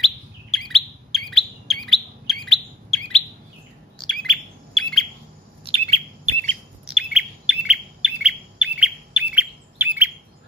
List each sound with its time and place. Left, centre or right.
0.0 s bird: centre
5.7 s chirp: right
6.4 s bird: centre